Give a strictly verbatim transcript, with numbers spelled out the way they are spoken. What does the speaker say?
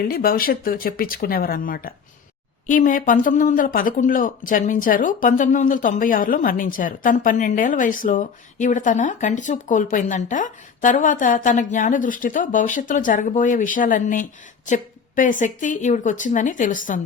వెళ్ళి భవిష్యత్తు చెప్పించుకునేవారు అనమాట. ఈమె పంతొమ్మిది వందల పదకొండులో జన్మించారు, పంతొమ్మిది వందల తొంభై ఆరులో మరణించారు. తన పన్నెండేళ్ల వయసులో ఈవిడ తన కంటి చూపు కోల్పోయిందంట. తరువాత తన జ్ఞాన దృష్టితో భవిష్యత్తులో జరగబోయే విషయాలన్నీ చెప్పే శక్తి ఈవిడకి వచ్చిందని తెలుస్తుంది.